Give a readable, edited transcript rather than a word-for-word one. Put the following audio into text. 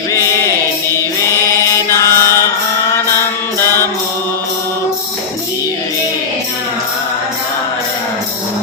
నీవే, నీవే నా ఆనందము, నీవే నా ఆధారము.